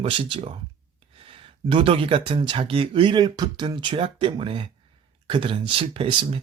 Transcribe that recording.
것이지요. 누더기 같은 자기 의를 붙든 죄악 때문에 그들은 실패했습니다.